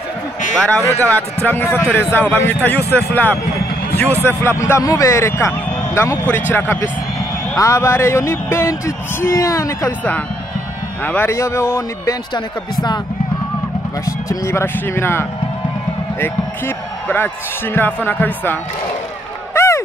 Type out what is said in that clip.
Baravuga bati turamwifotorezaho, bamwita Yusef Lab. Yusef Lab ndamubereka, ndamukurikira kabisa. Abareyo ni benshi cyane kabisa, abareyo bo ni benshi cyane kabisa. Abakinnyi barashimira ekipe, barashimira abafana kabisa.